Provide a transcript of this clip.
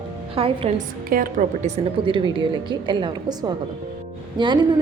Hi friends, care പ്രോപ്പർട്ടീസിന്റെ പുതിയൊരു വീഡിയോയിലേക്ക് എല്ലാവർക്കും സ്വാഗതം. ഞാനിന്ന്